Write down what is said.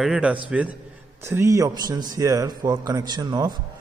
Provided us with three options here for connection of